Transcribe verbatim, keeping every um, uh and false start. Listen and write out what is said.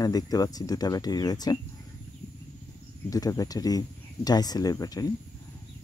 দেখতে পাচ্ছি দুটা ব্যাটারি রয়েছে, দুটা ব্যাটারি ডাইসেলের ব্যাটারি।